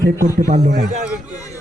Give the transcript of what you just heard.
Save করতে পারলো না।